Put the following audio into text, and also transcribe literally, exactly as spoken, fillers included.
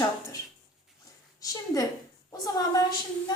Çaptır. Şimdi o zaman ben şimdi ne